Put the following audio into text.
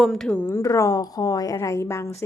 วมถึงรอคอยอะไรบางส